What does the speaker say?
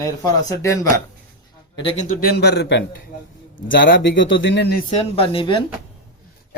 এরপর আছে ডেনভার, এটা কিন্তু ডেনভারের প্যান্ট। যারা বিগত দিনে নিছেন বা নিবেন।